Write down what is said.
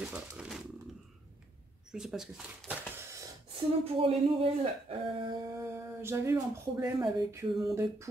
Je sais pas ce que c'est. Sinon pour les nouvelles, j'avais eu un problème avec mon Deadpool.